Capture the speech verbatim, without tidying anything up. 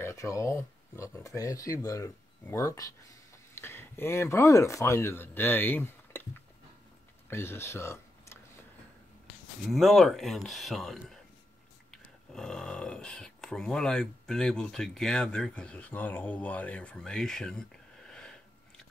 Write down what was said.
That's all. Nothing fancy, but it works. And probably the find of the day is this uh, Miller and Son. Uh, from what I've been able to gather, because there's not a whole lot of information,